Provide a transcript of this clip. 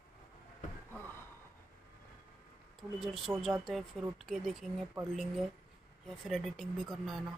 थोड़ी देर सो जाते हैं, फिर उठ के देखेंगे, पढ़ लेंगे या फिर एडिटिंग भी करना है ना।